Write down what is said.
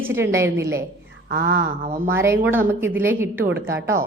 വെച്ചിട്ടുണ്ടായിരുന്നില്ലേ, അവന്മാരെയും കൂടെ നമുക്ക് ഇതിലേക്ക് ഇട്ട് കൊടുക്കാം കേട്ടോ.